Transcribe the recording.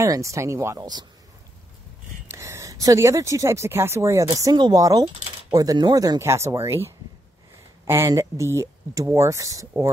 Myron's tiny wattles. So the other two types of cassowary are the single wattle, or the northern cassowary, and the dwarfs, or